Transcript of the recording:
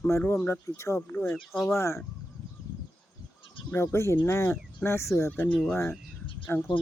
มาร่วมรับผิดชอบด้วย เพราะว่า เราก็เห็นหน้าเสือกันอยู่ว่าต่างคน